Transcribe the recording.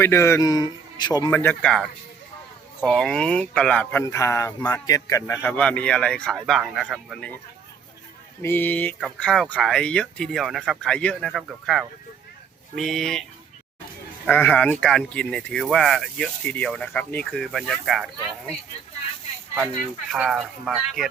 ไปเดินชมบรรยากาศ ของตลาดพันธามาร์เก็ตกันนะครับ ว่ามีอะไรขายบ้างนะครับ วันนี้ มีกับข้าวขายเยอะทีเดียวนะครับ ขายเยอะนะครับกับข้าว มี อาหารการกินเนี่ยถือว่าเยอะทีเดียวนะครับ นี่คือบรรยากาศของ พันธามาร์เก็ต